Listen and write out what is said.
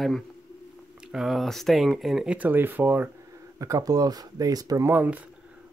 I'm staying in Italy for a couple of days per month.